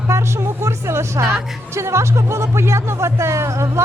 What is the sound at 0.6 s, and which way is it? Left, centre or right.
A woman's voice, right.